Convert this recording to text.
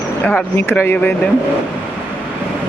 Гарні краєвиди.